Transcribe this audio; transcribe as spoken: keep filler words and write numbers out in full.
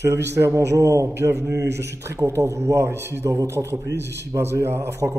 Monsieur Devister, bonjour, bienvenue. Je suis très content de vous voir ici dans votre entreprise, ici basée à, à Francorchamps.